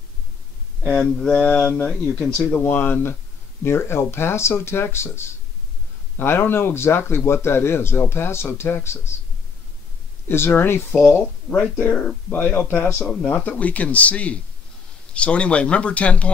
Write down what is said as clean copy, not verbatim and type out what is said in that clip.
And then you can see the one near El Paso, Texas. Now, I don't know exactly what that is, El Paso, Texas. Is there any fault right there by El Paso? Not that we can see. So anyway, remember 10.